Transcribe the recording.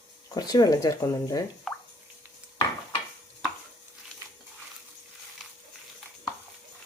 കുറച്ച് വെള്ളം ചേർക്കുന്നുണ്ട്.